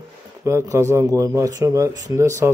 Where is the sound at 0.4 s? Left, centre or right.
Right.